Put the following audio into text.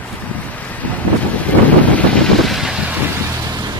(no speech)